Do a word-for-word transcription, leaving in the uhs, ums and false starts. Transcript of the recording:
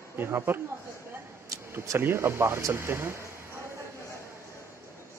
यहाँ पर। तो चलिए अब बाहर चलते हैं।